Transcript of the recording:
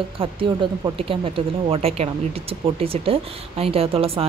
കത്തി കൊണ്ടൊന്നും പൊട്ടിക്കാൻ പറ്റത്തില്ല, ഉടയ്ക്കണം. ഇടിച്ച് പൊട്ടിച്ചിട്ട് അതിന്റെ അകത്തുള്ള സാധനം.